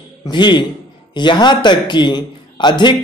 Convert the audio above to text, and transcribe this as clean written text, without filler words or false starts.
भी, यहाँ तक कि अधिक।